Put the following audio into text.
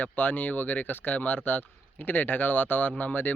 पाणी वगैरे कसं काय मारतात की नाही ढगाळ वातावरणामध्ये.